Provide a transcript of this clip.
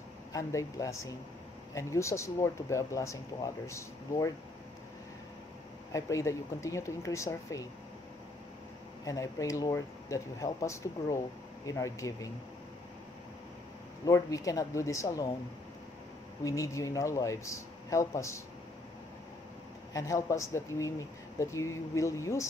and thy blessing, and use us, Lord, to be a blessing to others. Lord, I pray that you continue to increase our faith. And I pray, Lord, that you help us to grow in our giving. Lord, we cannot do this alone. We need you in our lives. Help us. And help us that you will use